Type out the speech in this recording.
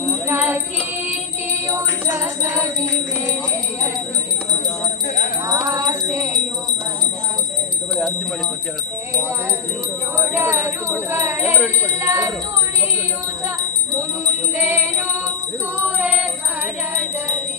ನಿನ್ನ ಕೀರ್ತಿಯು ಜಗದಿ ಮೆರೆಯಲಿ ಆಸೆಯು ಮನದಲ್ಲಿ. ತೊಡರುಗಳೆಲ್ಲ ತುಳಿಯುತ್ತ ಮುಂದೆ ನುಗ್ಗುವೆ ಭರದಲ್ಲಿ.